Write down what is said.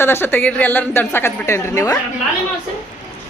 ಅದಷ್ಟ ತೆಗೀರಿ, ಎಲ್ಲರನ್ನ ದಂಡ್ಸಾಕತ್ ಬಿಟ್ಟೇನ್ರಿ ನೀವು.